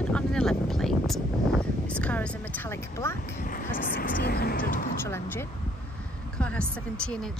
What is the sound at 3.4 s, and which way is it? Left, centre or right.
Speech, left.